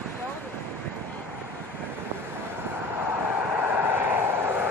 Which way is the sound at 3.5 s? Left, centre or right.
Right.